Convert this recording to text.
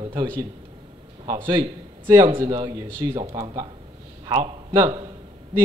的特性。好，所以这样子呢也是一种方法。好，那。另